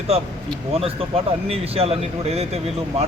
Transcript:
ఈ బోనస్తో పాటు అన్ని విషయాలన్నిటి కూడా ఏదైతే వీళ్ళు.